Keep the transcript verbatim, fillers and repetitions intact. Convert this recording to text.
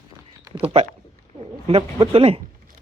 Ketupat. Dah betul ni?